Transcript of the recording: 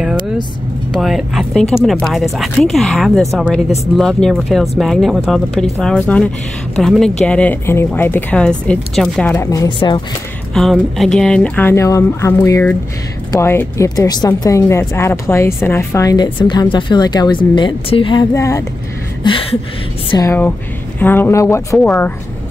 Goes, but I think I'm going to buy this. I think I have this already, this Love Never Fails magnet with all the pretty flowers on it, but I'm going to get it anyway because it jumped out at me. So again, I know I'm weird, but if there's something that's out of place and I find it, sometimes I feel like I was meant to have that. So, and I don't know what for.